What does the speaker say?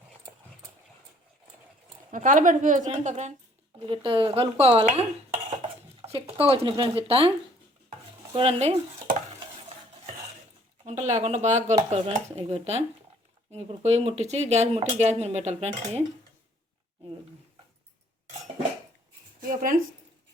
కలబెట్టి friends, ఇది ఇట్ట కలుపుకోవాలా. చిక్కగా వచ్చింది ఫ్రెండ్స్. ఇట్ట చూడండి, ఉంటలు లేకుండా బాగా కలుపుకోవాలి ఫ్రెండ్స్. ఇక ఇట్ట ఇప్పుడు పొయ్యి ముట్టించి గ్యాస్ ముట్టి గ్యాస్ మీద పెట్టాలి ఫ్రెండ్స్. ఇక ఫ్రెండ్స్.